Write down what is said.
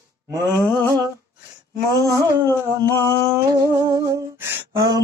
মা মা মা।